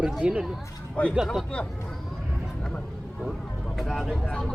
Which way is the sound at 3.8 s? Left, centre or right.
Centre.